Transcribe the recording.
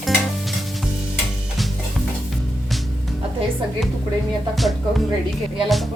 आता हे सगळे तुकडे मी आता कट करून रेडी केले. याला.